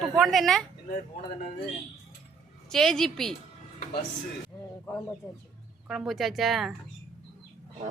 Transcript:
இப்போ போனது என்ன? என்ன போனது என்னது? JGP. Bus. குழம்பு வச்சாச்சு. குழம்பு வச்சாச்சா?